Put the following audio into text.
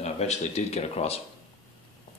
Eventually did get across.